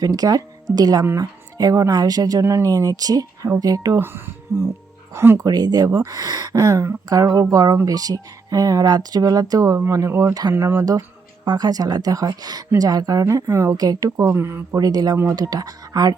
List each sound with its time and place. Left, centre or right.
0.0 s speech: right
2.4 s speech: right
2.6 s speech: right
4.5 s speech: right
5.4 s speech: right
11.4 s speech: right
14.3 s speech: right
14.8 s speech: right